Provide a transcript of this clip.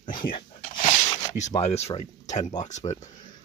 Yeah. Used to buy this for like 10 bucks, but